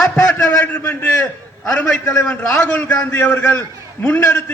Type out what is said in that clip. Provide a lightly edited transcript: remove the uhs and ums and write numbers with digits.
காப்பாற்ற வேண்டும் என்று அருமை தலைவன் ராகுல் காந்தி அவர்கள் முன்னெடுத்து.